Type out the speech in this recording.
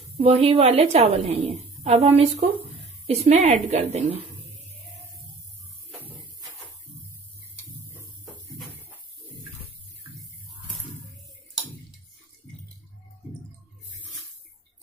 वही वाले चावल हैं ये। अब हम इसको इसमें ऐड कर देंगे।